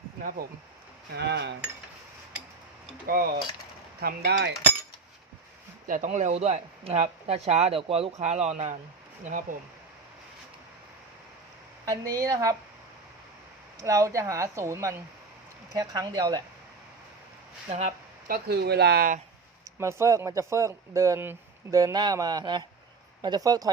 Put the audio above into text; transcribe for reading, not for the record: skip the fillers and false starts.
นะครับผม ก็ทำได้ แต่ต้องเร็วด้วยนะครับ ถ้าช้าเดี๋ยวกลัวลูกค้ารอนานนะครับผม อันนี้นะครับ เราจะหาศูนย์มันแค่ครั้งเดียวแหละนะครับ ก็คือเวลามันเฟิกมันจะเฟิกเดินเดินหน้ามานะ มันจะเฟิกถอย